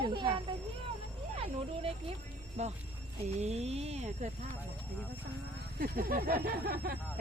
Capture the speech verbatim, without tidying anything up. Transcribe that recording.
พี่แอนไปเที่ยวนะเนี่ยหนูดูในคลิป บอกเอ๊ะเคยภาพบอกอันนี้ก็ทราบ